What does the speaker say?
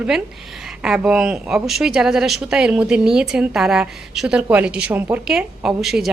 এবং অবশ্যই যারা যারা সুতা এর মধ্যে নিয়েছেন তারা সুতার কোয়ালিটি সম্পর্কে অবশ্যই।